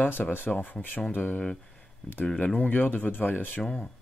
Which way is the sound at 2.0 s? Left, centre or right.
Left.